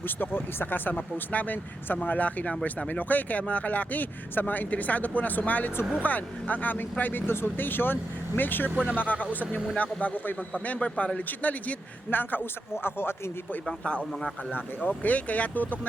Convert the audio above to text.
Gusto ko isa ka sa ma-post namin sa mga lucky numbers namin. Okay, kaya mga kalaki, sa mga interesado po na sumalit, subukan ang aming private consultation, make sure po na makakausap niyo muna ako bago kayo magpa-member para legit na legit na ang kausap mo ako at hindi po ibang tao, mga kalaki. Okay, kaya tutok na.